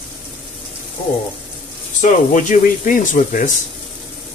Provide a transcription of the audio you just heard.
Oh. So, would you eat beans with this?